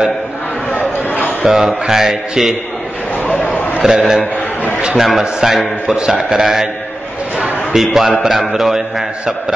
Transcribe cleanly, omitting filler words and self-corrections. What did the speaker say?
តក៏ខែជេស្ឋ ត្រូវនឹងឆ្នាំម្សាញ់ ពុទ្ធសករាជ2550។